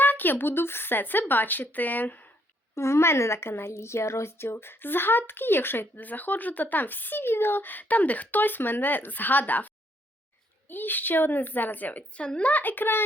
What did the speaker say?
Як я буду все це бачити? В мене на каналі є розділ згадки. Якщо я туди заходжу, то там всі відео, там, де хтось мене згадав. І ще одне зараз з'явиться на екрані.